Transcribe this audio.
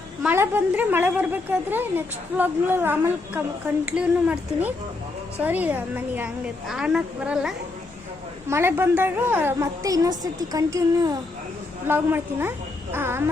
ಮಳೆ ಬಂದರೆ, ಮಳೆ ಬರಬೇಕಾದ್ರೆ ನೆಕ್ಸ್ಟ್ ವ್ಲಾಗ್ನಲ್ಲಿ ಆಮೇಲೆ ಕಂಟಿನ್ಯೂ ಮಾಡ್ತೀನಿ. ಸಾರಿ, ನನಗೆ ಹಂಗೆ ಅನ್ನಕ್ಕೆ ಬರಲ್ಲ. ಮಳೆ ಬಂದಾಗ ಮತ್ತೆ ಇನ್ನೊಂದು ಸತಿ ಕಂಟಿನ್ಯೂ ವ್ಲಾಗ್ ಮಾಡ್ತೀನಿ. ಆಮೇಲೆ.